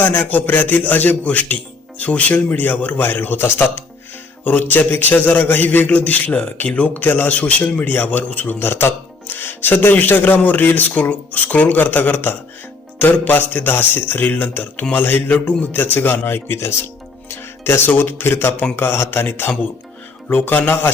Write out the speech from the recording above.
कानाकोपऱ्यातील अजब गोष्टी सोशल मीडियावर व्हायरल होत असतात. रोजच्यापेक्षा जरा काही वेगळं दिसलं की लोक त्याला सोशल मीडियावर उचलून धरतात. सध्या इंस्टाग्रामवर reel scroll scroll करता करता दर 5 ते 10 रील नंतर तुम्हाला हे लड्डू मुत्याचं गाणं ऐकू येत असेल. त्यासोबत फिरता पंखा हाताने थांबवून लोकांना.